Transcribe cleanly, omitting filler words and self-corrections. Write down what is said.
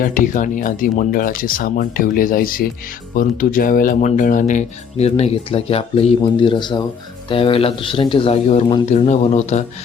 या ठिकाणी आधी मंडळाचे सामान ठेवले जायचे, परंतु ज्यावेळेला मंडळाने निर्णय घेतला की आपलंही मंदिर असावं, त्यावेळेला दुसऱ्यांच्या जागेवर मंदिर न बनवता.